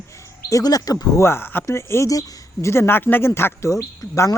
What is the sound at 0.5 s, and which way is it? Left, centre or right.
Speech, left.